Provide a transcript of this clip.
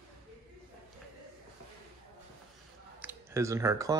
His and her closet.